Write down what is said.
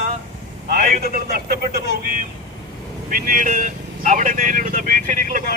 ആയുധങ്ങൾ നഷ്ടപ്പെട്ടു പോവുകയും പിന്നീട് അവിടെ നേരിടുന്ന ഭീഷണികളുമാണ്.